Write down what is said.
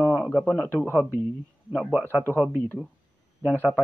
Gapo, nok turut hobi, nok buat satu hobi tu, jange sapa.